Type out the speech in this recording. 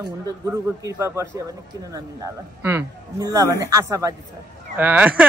हुन त गुरुको कृपा बस्यो भने किन नमिल्ला ल, मिल्ला भन्ने आशावादी छ।